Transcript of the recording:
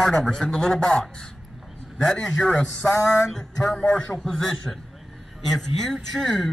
Numbers in the little box. That is your assigned turn marshal position. If you choose.